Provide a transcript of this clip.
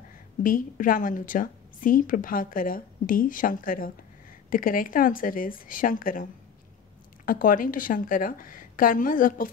B. Ramanuja, C. Prabhakara, D. Shankara. The correct answer is Shankara. According to Shankara, karmas are